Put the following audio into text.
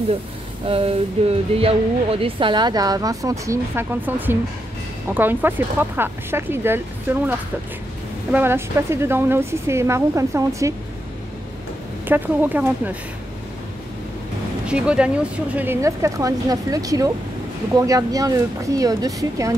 Des yaourts, des salades à 20 centimes, 50 centimes. Encore une fois, c'est propre à chaque Lidl selon leur stock. Et ben voilà, je suis passée dedans. On a aussi ces marrons comme ça entiers, 4,49 €. Gigot d'agneau surgelé, 9,99 € le kilo. Donc on regarde bien le prix dessus qui est